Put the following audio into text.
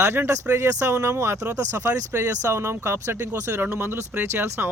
లాజెంటా spray చేస్తా ఉన్నాము. ఆ తర్వాత సఫారీ స్ప్రే చేస్తా ఉన్నాము. కాప్ సెట్టింగ్ కోసం ఈ రెండు మందులు స్ప్రే చేయాల్సిన